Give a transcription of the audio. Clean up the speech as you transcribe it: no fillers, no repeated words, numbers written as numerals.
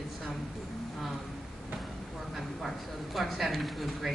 Some work on the parks. So the parks have improved greatly.